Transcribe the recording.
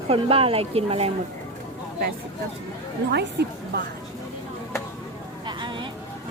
คนบ้าอะไรกินแมลงหมด 80 90 110 บาท แต่อันนี้